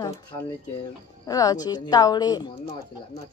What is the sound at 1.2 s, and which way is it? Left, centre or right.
A woman's voice, centre.